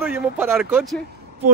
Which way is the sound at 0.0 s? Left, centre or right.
Centre.